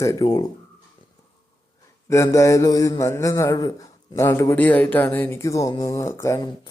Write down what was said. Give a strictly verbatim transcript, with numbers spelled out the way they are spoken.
തരുള്ളൂ. ഇതെന്തായാലും ഒരു നല്ല നടപടിയായിട്ടാണ് എനിക്ക് തോന്നുന്നത്. കാരണം.